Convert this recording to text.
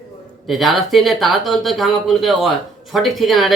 যে যারা চেনে তারা তো অন্তত আমাকে মনে করে সঠিক ঠিকানাটা।